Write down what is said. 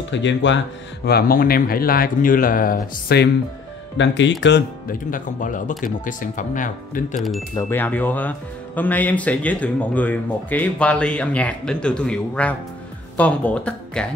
Thời gian qua và mong anh em hãy like cũng như là xem, đăng ký kênh để chúng ta không bỏ lỡ bất kỳ một cái sản phẩm nào đến từ LB Audio ha. Hôm nay em sẽ giới thiệu mọi người một cái vali âm nhạc đến từ thương hiệu Rao. Toàn bộ tất cả.